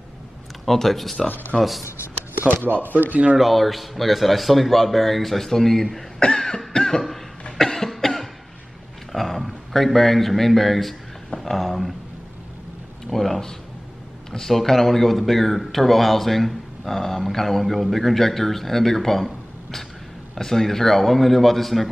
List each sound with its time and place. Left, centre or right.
0.7 s speech: centre
2.8 s speech: right
3.3 s speech: centre
6.2 s cough: centre
6.7 s chuckle: centre
7.5 s cough: centre
9.1 s a man's voice: centre
13.0 s a sound: centre
14.3 s speech: centre